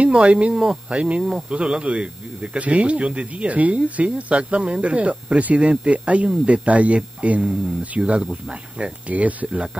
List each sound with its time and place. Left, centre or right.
0.0 s speech: centre